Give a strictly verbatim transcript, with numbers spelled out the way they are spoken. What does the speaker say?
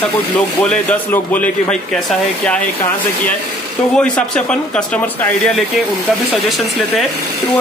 कुछ लोग बोले, दस लोग बोले कि भाई कैसा है, क्या है, कहाँ से किया है, तो वो हिसाब से अपन कस्टमर्स का आइडिया लेके उनका भी सजेशंस लेते हैं, फिर वो।